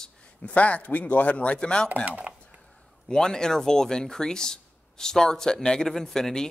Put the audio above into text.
In fact, we can go ahead and write them out now. One interval of increase starts at negative infinity.